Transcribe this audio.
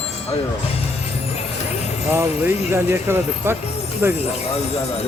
Hayır ola. Vallahi güzel yakaladık. Bak bu da güzel. Vallahi güzel.